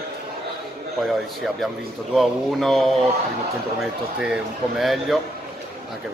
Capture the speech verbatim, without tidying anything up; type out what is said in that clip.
Poi sì, abbiamo vinto due a uno, primo tempo come hai detto te un po' meglio, anche